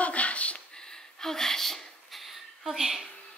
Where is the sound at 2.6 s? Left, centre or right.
Centre.